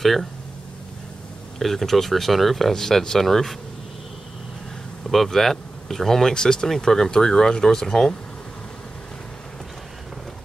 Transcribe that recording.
Here. Here's your controls for your sunroof. As I said, sunroof. Above that is your HomeLink system. You can program 3 garage doors at home.